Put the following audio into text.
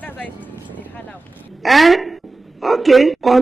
That's why she dey hala. Eh? Okay.